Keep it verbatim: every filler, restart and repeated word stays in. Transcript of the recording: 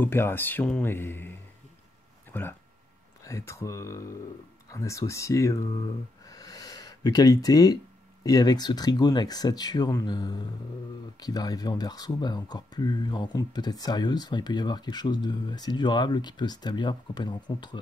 Coopération et, et voilà, être euh, un associé euh, de qualité. Et avec ce trigone avec Saturne euh, qui va arriver en Verseau, bah, encore plus une rencontre peut-être sérieuse. Enfin, il peut y avoir quelque chose de assez durable qui peut s'établir, pourquoi pas une rencontre.